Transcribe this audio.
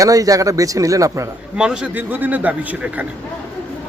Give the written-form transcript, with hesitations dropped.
কেন এই জায়গাটা বেছে নিলেন আপনারা? মানুষের দীর্ঘদিনের দাবি ছিল এখানে।